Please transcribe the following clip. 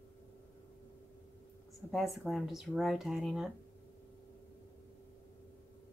So basically I'm just rotating it.